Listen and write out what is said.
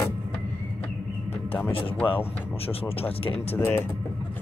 Been damaged as well. I'm not sure if someone's tried to get into there.